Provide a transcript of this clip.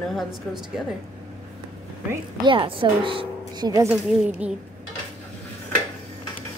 Know how this goes together, right? Yeah, so she doesn't really need.